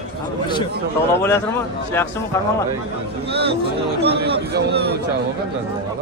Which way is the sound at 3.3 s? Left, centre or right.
Right.